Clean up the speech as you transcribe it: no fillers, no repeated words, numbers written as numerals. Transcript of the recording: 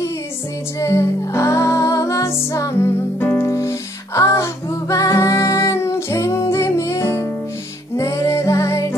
Gizlice ağlasam. Ah bu ben kendimi nerelerde.